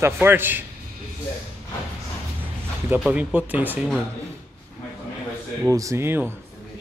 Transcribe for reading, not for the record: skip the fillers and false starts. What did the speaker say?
Tá forte? E dá pra vir potência, hein, mano. Golzinho, ó.